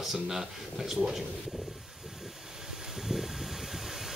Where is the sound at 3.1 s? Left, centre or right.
Centre.